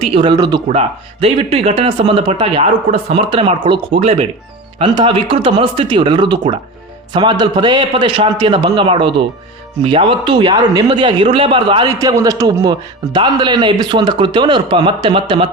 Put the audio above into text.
ಇವರೆಲ್ಲರದ್ದು ಕೂಡ. ದಯವಿಟ್ಟು ಈ ಘಟನೆಗೆ ಸಂಬಂಧಪಟ್ಟಾಗ ಯಾರು ಕೂಡ ಸಮರ್ಥನೆ ಮಾಡ್ಕೊಳ್ಳೋಕೆ ಹೋಗಲೇಬೇಡಿ. ಅಂತಹ ವಿಕೃತ ಮನಸ್ಥಿತಿ ಇವರೆಲ್ಲರದ್ದು ಕೂಡ. ಸಮಾಜದಲ್ಲಿ ಪದೇ ಪದೇ ಶಾಂತಿಯನ್ನು ಭಂಗ ಮಾಡೋದು, ಯಾವತ್ತೂ ಯಾರು ನೆಮ್ಮದಿಯಾಗಿ ಇರಲೇಬಾರ್ದು, ಆ ರೀತಿಯಾಗಿ ಒಂದಷ್ಟು ದಾಂಧಲೆಯನ್ನು ಎಬ್ಬಿಸುವಂಥ ಕೃತ್ಯವನ್ನು ಇವರು ಮತ್ತೆ ಮತ್ತೆ ಮತ್ತೆ.